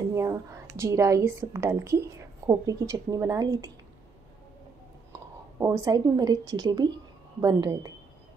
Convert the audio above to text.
धनिया, जीरा ये सब डाल के खोपरे की चटनी बना ली थी। और साइड में मेरे चीले भी बन रहे थे।